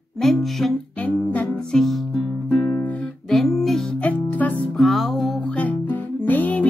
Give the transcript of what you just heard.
Menschen ändern sich. Wenn ich etwas brauche, nehme